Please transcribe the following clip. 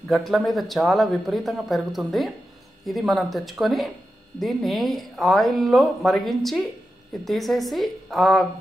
గట్ల మీద చాలా విపరీతంగా పెరుగుతుంది. ఇది మనం తెచ్చుకొని దీన్ని ఆయిల్లో మరిగించి తీసేసి ఆ